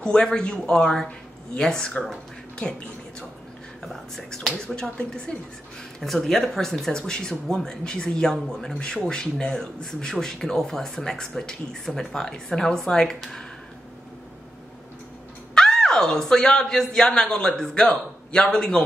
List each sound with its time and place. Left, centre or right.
0.0 s speech: centre
3.8 s speech: centre
4.6 s speech: centre
15.5 s speech: centre